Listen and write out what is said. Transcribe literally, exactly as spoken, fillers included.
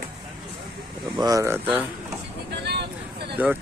Bu arada dört.